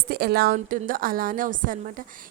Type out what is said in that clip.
ఎలా ఉంటుందో అలానే వస్తాయి అనమాట.